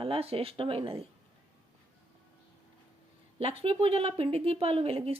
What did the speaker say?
శ్రేష్టమైనది. లక్ష్మీ పూజలో పిండి దీపాలు.